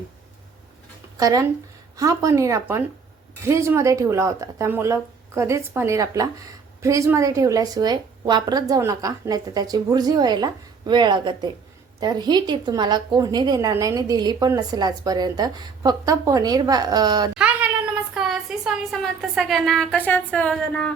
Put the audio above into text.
कारण हा पनीर आपण फ्रीजमध्ये ठेवला होता, त्यामुळं कधीच पनीर आपला फ्रीजमध्ये ठेवल्याशिवाय वापरत जाऊ नका, नाहीतर त्याची भुर्जी व्हायला वेळ लागते. तर ही टीप तुम्हाला कोणी देणार नाही आणि दिली पण नसेल आजपर्यंत. फक्त पनीर हाय, हॅलो, नमस्कार, श्री स्वामी समर्थ सगळ्यांना. कशात सर्वजण?